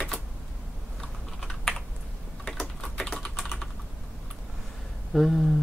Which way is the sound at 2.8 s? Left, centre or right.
Centre.